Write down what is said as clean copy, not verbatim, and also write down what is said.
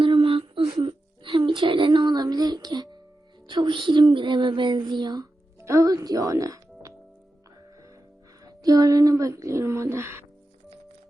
Sanırım haklısın. Hem içeride ne olabilir ki? Çok şirin bir eve benziyor. Evet yani. Diğerlerini bekleyelim hadi.